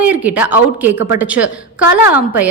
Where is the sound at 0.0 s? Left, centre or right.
Centre.